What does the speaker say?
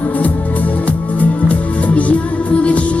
Я полечу.